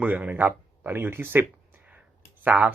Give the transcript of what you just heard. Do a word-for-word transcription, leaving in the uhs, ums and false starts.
มืองนะครับ ตอนนี้อยู่ที่ สิบ สาม